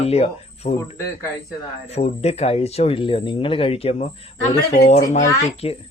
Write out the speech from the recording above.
ഇല്ലയോ? Food കഴിച്ചതാര്? Food കഴിച്ചോ ഇല്ലയോ? നിങ്ങൾ കഴിക്കുമ്പോൾ ഒരു ഫോർമാലിറ്റിക്ക്.